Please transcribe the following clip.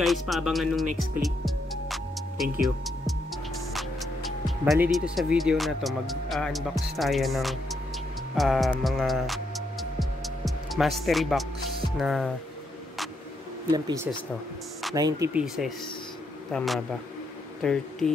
Guys, paabangan nung next clip. Thank you. Bali dito sa video na to, mag-unbox tayo ng mga mystery box na ilang pieces to? 90 pieces. Tama ba? 30,